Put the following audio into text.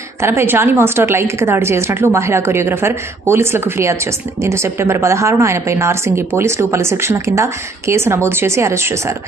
తనపై Johnny master లైంగిక దాడి చేసినట్లు మహిళా కొరియోగ్రాఫర్ పోలీసులకు ఫిర్యాదు చేసింది. దీంతో సెప్టెంబర్ 16న ఆయనపై నార్సింగి పోలీసులు పలు సెక్షన్ల కింద కేసు నమోదు చేసి అరెస్ట్ చేశారు.